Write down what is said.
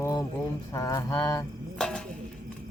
Om ભૂમ Saha.